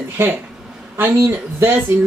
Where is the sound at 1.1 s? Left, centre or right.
Right.